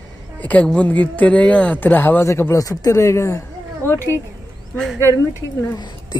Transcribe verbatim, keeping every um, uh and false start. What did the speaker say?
एक एक बूंद गिरते रहेगा, तेरा हवा से कपड़ा सूखते रहेगा। वो ठीक है, मगर गर्मी ठीक ना है।